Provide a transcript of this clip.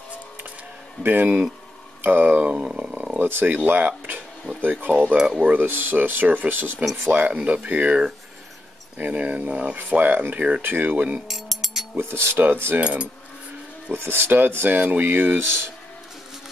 been, let's say, lapped, what they call that, where this surface has been flattened up here and then flattened here too, and with the studs in. With the studs in, we use